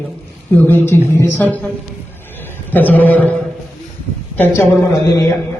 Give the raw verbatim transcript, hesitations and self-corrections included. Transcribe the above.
योगेशजी हिरे sir, त्याचबरोबर त्यांच्याबरोबर आलेले.